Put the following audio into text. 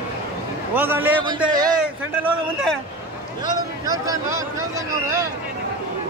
ಹೋಗಲಿ ಮುಂದೆ, ಏ ಸೆಂಟ್ರಲ್ ಹೋಗ ಮುಂದೆ. ಕೇಳ್ತಾ ಇಲ್ಲ, ಕೇಳ್ದಂಗ ಅವ್ರೆ.